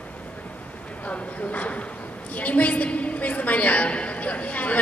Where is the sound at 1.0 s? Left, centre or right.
Left.